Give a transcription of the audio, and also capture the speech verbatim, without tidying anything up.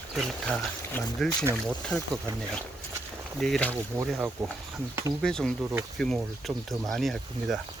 그걸 다 만들지는 못할 것 같네요. 내일하고 모레하고 한 두 배 정도로 규모를 좀 더 많이 할 겁니다.